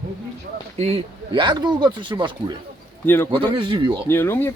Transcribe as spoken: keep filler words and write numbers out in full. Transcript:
I jak długo ty trzymasz kury? Bo to Nie no, kury, mnie zdziwiło. Nie, no mnie.